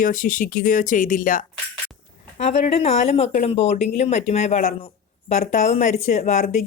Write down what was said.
ശിക്ഷിക്കുകയോ ചെയ്തില്ല. അവരുടെ നാല് മക്കളും ബോർഡിങ്ങിലും മറ്റുമായി വളർന്നു. ഭർത്താവ് മരിച്ച് വാർദ്ധക്യ.